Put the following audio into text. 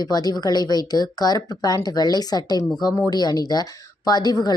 பதிவுகளை வைத்து கருப்பு பேண்ட், வெள்ளை சட்டை, முகமூடி அணிந்த பதிவுகளை.